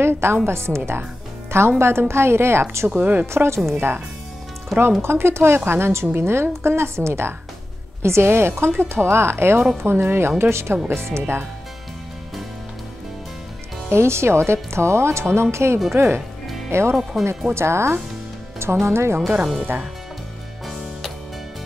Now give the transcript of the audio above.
다운받습니다. 다운받은 파일의 압축을 풀어줍니다. 그럼 컴퓨터에 관한 준비는 끝났습니다. 이제 컴퓨터와 에어로폰을 연결시켜 보겠습니다. AC 어댑터 전원 케이블을 에어로폰에 꽂아 전원을 연결합니다.